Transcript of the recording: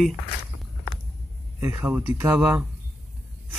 El jabuticaba.